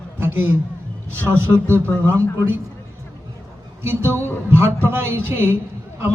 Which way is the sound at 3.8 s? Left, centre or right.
Right.